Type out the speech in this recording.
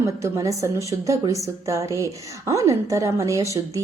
ಮತ್ತು ಮನಸ್ಸನ್ನು ಶುದ್ಧಗೊಳಿಸುತ್ತಾರೆ. ಆ ನಂತರ ಮನೆಯ ಶುದ್ಧಿ.